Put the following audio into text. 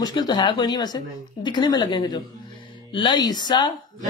मुश्किल तो है कोई नहीं, वैसे दिखने में लगेंगे जो। लैसा।